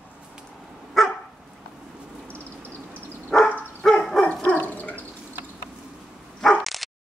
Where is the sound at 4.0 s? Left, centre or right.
Centre.